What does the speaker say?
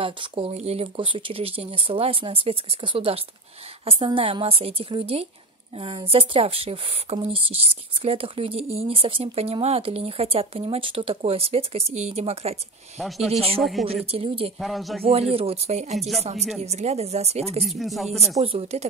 В школы или в госучреждения, ссылаясь на светскость государства. Основная масса этих людей застрявшие в коммунистических взглядах люди и не совсем понимают или не хотят понимать, что такое светскость и демократия. Или еще хуже, эти люди вуалируют свои антиисламские взгляды за светскостью и используют это.